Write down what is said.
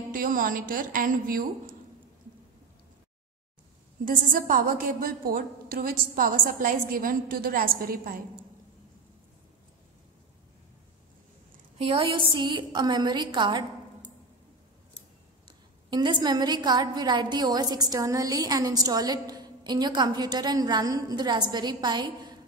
To your monitor and view. This is a power cable port through which power supply is given to the Raspberry Pi. Here you see a memory card. In this memory card, we write the OS externally and install it in your computer and run the Raspberry Pi.